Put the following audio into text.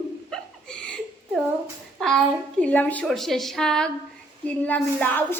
তো আর কিনলাম সর্ষে শাক, কিনলাম লাউ।